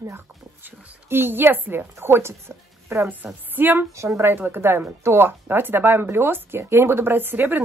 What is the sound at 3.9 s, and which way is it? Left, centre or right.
Speech, right.